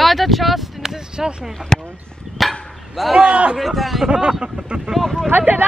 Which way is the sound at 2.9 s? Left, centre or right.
Centre.